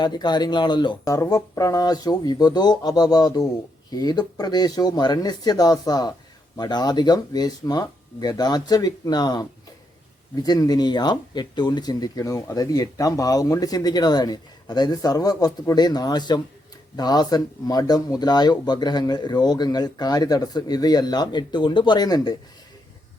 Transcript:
കാര്യങ്ങളാണല്ലോ. സർവപ്രണാശോ വിപദോ അപവാദോ ഹേതുപ്രദേശോ മരണ്യസ്യ ദാസ മടാധികം വേശ്മ ഗതാച്ച വിഘ്ന വിചിന്തനീയാം. 8 കൊണ്ട് ചിന്തിക്കണു. അതായത് എട്ടാം ഭാവം കൊണ്ട് ചിന്തിക്കണതാണ്. അതായത് സർവ വസ്തുക്കളുടെ നാശം, ദാസൻ, മഠം മുതലായ ഉപഗ്രഹങ്ങൾ, രോഗങ്ങൾ, കാര്യതടസ്സം ഇവയെല്ലാം 8 കൊണ്ട് പറയുന്നുണ്ട്.